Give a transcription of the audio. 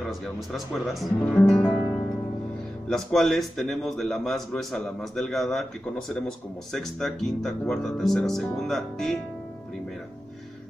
Rasguear nuestras cuerdas, las cuales tenemos de la más gruesa a la más delgada, que conoceremos como sexta, quinta, cuarta, tercera, segunda y primera.